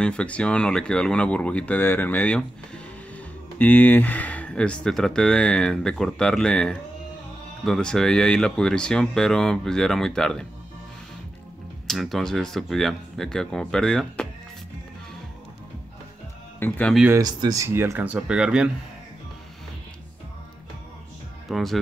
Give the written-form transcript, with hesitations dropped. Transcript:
Infección o le quedó alguna burbujita de aire en medio. Y traté de cortarle donde se veía ahí la pudrición, pero pues ya era muy tarde. Entonces esto pues ya queda como pérdida. En cambio este sí alcanzó a pegar bien. Entonces